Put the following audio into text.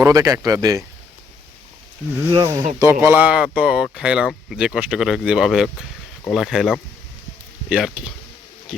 বড় দেখে একটা দে। তো কলা তো খাইলাম, যে কষ্ট করে হোক যেভাবে হোক কলা খাইলাম, এই আর কি। কি।